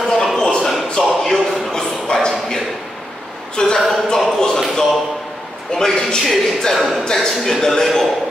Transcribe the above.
装的过程中，也有可能会损坏晶片，所以在封装过程中，我们已经确定在晶圆的 level。